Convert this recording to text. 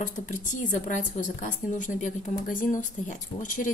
Просто прийти и забрать свой заказ, не нужно бегать по магазину, стоять в очереди.